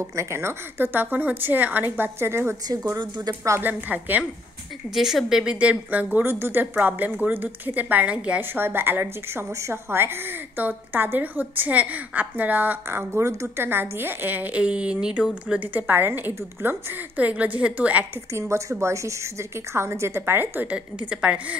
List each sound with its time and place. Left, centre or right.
0.1 s a woman's voice: right
2.1 s a woman's voice: right
3.6 s a woman's voice: right
4.9 s a woman's voice: centre; by 8.5 s right
8.5 s a woman's voice: right
18.3 s a woman's voice: right
20.7 s a woman's voice: centre